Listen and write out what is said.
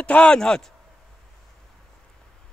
Getan hat.